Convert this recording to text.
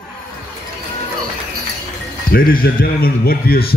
Ladies and gentlemen, what do you say?